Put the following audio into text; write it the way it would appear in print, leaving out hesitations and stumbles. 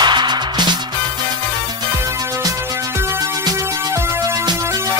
(no speech)